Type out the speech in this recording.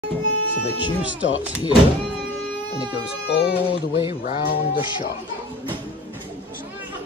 So the queue starts here and it goes all the way round the shop.